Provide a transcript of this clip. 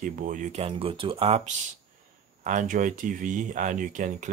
Keyboard. You can go to apps, Android TV, and you can click.